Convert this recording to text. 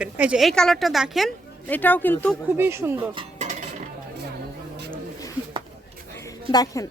এই যে এই কালারটা দেখেন, এটাও কিন্তু খুবই সুন্দর। দেখেন।